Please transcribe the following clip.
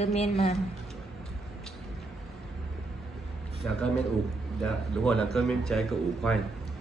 个面吗？两个面如果两个面加一个5块。